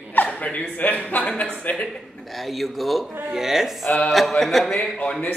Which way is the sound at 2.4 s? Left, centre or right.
Centre.